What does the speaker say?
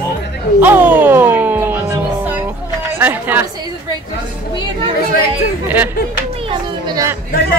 Oh! I promise it isn't rigged. It's weird. Yeah. Hang on a minute.